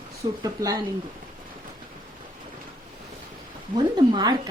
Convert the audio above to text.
ಸುಟ್ಟು ಪ್ಲಾನಿಂಗು ಒಂದು ಮಾಡ್ಕ.